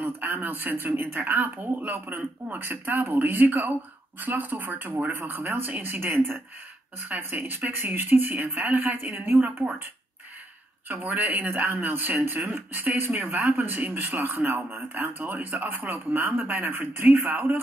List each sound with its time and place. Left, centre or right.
0.0 s speech: right
6.0 s speech: right
10.9 s speech: right
13.1 s speech: right